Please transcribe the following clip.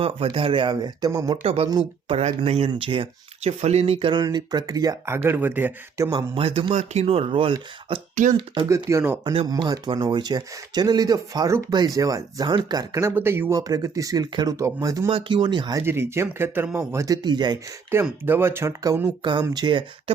વધારે આવે, તેમાં મોટાભાગનું પરાગનયન છે, જે ફલિનીકરણની પ્રક્રિયા આગળ વધે તેમાં મધમાખીનો રોલ અત્યંત અગત્યનો અને મહત્ત્વનો હોય છે. જેને લીધે ફારૂકભાઈ જેવા જાણકાર ઘણા બધા યુવા પ્રગતિશીલ ખેડૂતો મધમાખીઓની હાજરી જેમ ખેતરમાં વધતી જાય તેમ દવા છંટકાવનું કામ છે તે.